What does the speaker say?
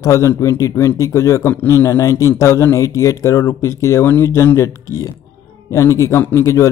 2020 को जो है कंपनी ने 19,088 करोड़ रुपीस की रेवेन्यू जनरेट की है, यानी कि कंपनी के जो।